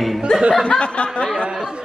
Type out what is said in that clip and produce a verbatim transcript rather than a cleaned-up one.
Hey guys.